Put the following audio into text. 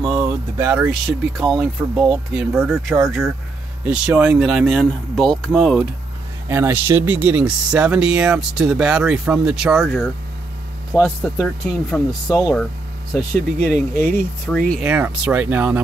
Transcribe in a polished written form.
Mode, the battery should be calling for bulk. The inverter charger is showing that I'm in bulk mode, and I should be getting 70 amps to the battery from the charger, plus the 13 from the solar. So I should be getting 83 amps right now, and I'm